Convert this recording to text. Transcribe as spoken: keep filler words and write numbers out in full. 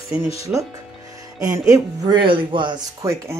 Finished look. And it really was quick and